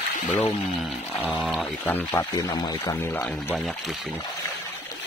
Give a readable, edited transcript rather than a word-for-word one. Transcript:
Belum ikan patin sama ikan nila yang banyak di sini.